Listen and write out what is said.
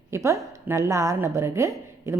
இப்போ நல்லா ஆறின பிறகு இது.